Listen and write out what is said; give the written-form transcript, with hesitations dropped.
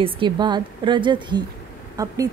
इसके बाद रजत ही अपनी।